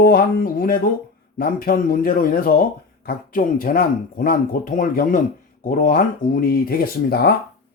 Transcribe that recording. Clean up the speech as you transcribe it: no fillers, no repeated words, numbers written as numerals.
운에도 남편 문제로 인해서 각종 재난, 고난, 고통을 겪는 그러한 운이 되겠습니다.